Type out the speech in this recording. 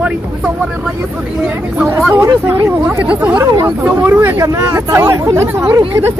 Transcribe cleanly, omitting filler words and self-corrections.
صوري الرئيس. صوروا صوروا، هو كده، صوروا. صوروه يا جماعة. طيب. صوروا كده.